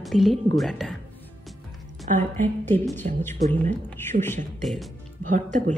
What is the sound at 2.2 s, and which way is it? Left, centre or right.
A woman's voice, centre.